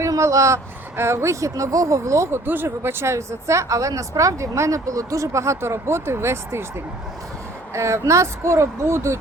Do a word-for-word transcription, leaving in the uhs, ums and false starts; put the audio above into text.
Отримала е, вихід нового влогу. Дуже вибачаюсь за це, але насправді в мене було дуже багато роботи весь тиждень. Е, В нас скоро будуть.